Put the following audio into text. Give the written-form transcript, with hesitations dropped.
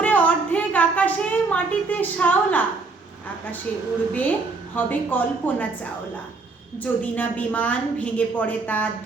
অর্ধেক আকাশে মাটিতে শ্যাওলা, আকাশে উড়বে হবে কল্পনা চাওলা। যদি না বিমান ভেঙে পড়ে তার।